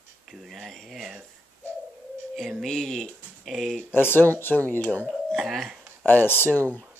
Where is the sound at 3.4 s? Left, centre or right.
Centre.